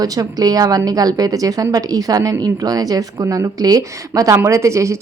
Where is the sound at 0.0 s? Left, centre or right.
Right.